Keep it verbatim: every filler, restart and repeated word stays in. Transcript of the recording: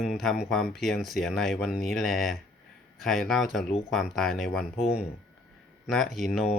งทำความเพียรเสียในวันนี้แล ใครเล่าจะรู้ความตายในวันพรุ่ง นะหิโน